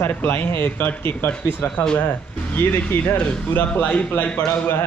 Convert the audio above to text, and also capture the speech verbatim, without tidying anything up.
सारे प्लाई हैं, एक कट के कट पीस रखा हुआ है। ये देखिए इधर पूरा प्लाई प्लाई पड़ा हुआ है।